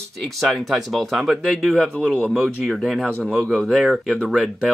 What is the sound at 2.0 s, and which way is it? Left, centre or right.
Speech, centre.